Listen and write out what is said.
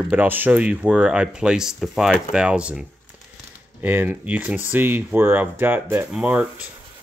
But I'll show you where I placed the 5,000. And you can see where I've got that marked.